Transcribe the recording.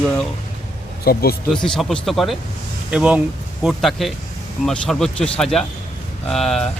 দোষী সাব্যস্ত করে এবং কোর্ট তাকে সর্বোচ্চ সাজা।